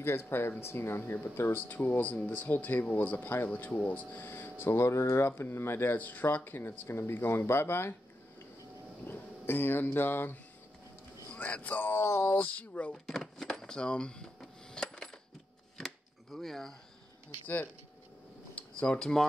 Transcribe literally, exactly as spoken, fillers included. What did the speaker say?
You guys probably haven't seen on here, but there was tools, and this whole table was a pile of tools. So I loaded it up into my dad's truck, and it's gonna be going bye-bye. And uh, that's all she wrote. So, booyah, that's it. So tomorrow.